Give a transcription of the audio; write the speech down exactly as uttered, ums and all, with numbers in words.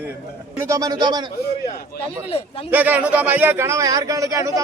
நூத்தம்பது நூத்தம்பது கேட்க நூத்தம்பது ஐயா கணவன் யாருக்கா? நூத்தம்பது.